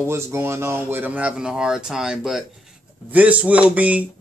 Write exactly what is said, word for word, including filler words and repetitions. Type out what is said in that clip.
What's going on with it. I'm having a hard time, but this will be.